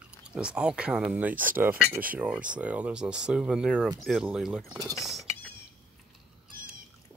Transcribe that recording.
There's all kind of neat stuff at this yard sale. There's a souvenir of Italy. Look at this.